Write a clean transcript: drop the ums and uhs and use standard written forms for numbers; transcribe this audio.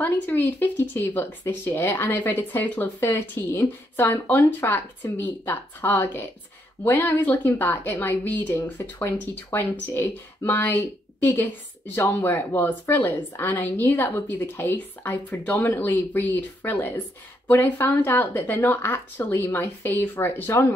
Planning to read 52 books this year and I've read a total of 13, so I'm on track to meet that target. When I was looking back at my reading for 2020, my biggest genre was thrillers, and I knew that would be the case. I predominantly read thrillers, but I found out that they're not actually my favourite genre.